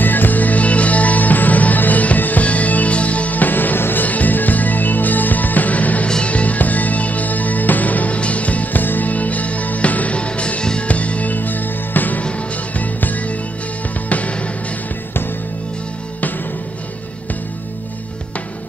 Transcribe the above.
(no speech)